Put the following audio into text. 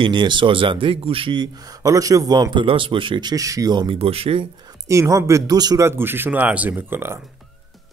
چینی سازنده گوشی، حالا چه وان پلاس باشه چه شیائومی باشه، اینها به دو صورت گوشیشون رو عرضه می‌کنن.